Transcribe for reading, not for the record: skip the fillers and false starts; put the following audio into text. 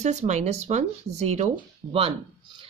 This is -1, 0, 1.